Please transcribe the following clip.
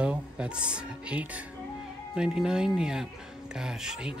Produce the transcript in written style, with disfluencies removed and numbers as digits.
That's $8.99. Yeah, gosh, eight.